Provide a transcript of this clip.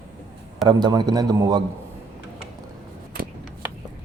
Naramdaman ko na lumuwag.